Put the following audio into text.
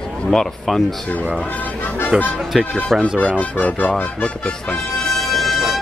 A lot of fun to go take your friends around for a drive. Look at this thing.